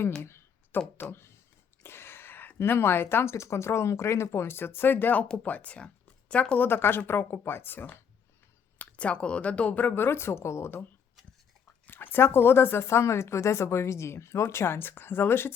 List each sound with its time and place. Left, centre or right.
0.2 s a sound: left
1.1 s speech: left
1.8 s a sound: left
2.6 s speech: left; by 6.6 s centre
6.6 s speech: left
8.8 s speech: left
11.9 s speech: left